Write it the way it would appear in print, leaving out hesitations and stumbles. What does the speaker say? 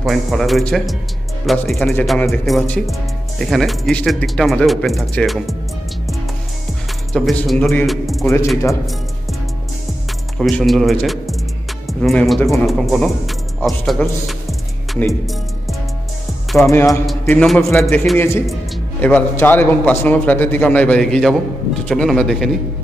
Point করা রয়েছে। Plus এখানে যেটা আমরা দেখতে পাচ্ছি, এখানে ইস্টের দিকটা আমাদের ওপেন থাকছে এরকম। তো বেশ সুন্দরই করেছে, এটা খুবই সুন্দর হয়েছে। রুমের মধ্যে কোনো রকম কোনো অবস্টাকলস নেই। তো আমি 3 নম্বর ফ্ল্যাট দেখে নিয়েছি, এবার 4 এবং 5 নম্বর ফ্ল্যাটের দিকে আমরা এবার এগিয়ে যাব। তো চলুন আমরা দেখে নিই।